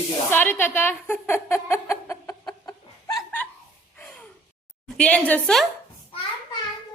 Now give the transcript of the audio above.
ಸಾರಿ ತಾತ. ಏನ್ ಜಸ್ಸು?